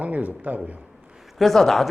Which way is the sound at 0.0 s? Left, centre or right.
Right.